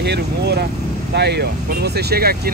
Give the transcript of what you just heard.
Guerreiro Moura, tá aí, ó. Quando você chega aqui